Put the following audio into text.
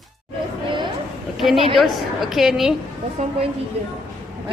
Okey, ni dos. Okey, ni. 0.3.